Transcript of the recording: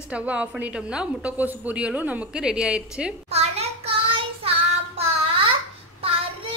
ஸ்டவ்வை ஆஃப் பண்ணிட்டோம்னா முட்டைக்கோசு பொரியலும் நமக்கு ரெடி ஆயிடுச்சு. பழக்காய் சாம்பார்.